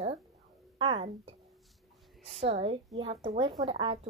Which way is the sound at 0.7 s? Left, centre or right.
Right.